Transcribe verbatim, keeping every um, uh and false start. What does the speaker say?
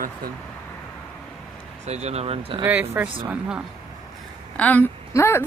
Method. Say Jenna rent The very first one, huh? Um, not.